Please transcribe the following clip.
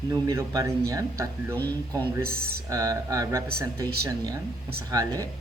Numero pa rin yan, tatlong Congress representation yan kung sakali.